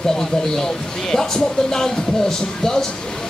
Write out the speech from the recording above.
Very, very end. That's what the ninth person does.